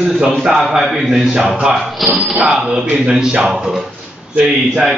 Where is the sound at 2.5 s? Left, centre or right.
Centre.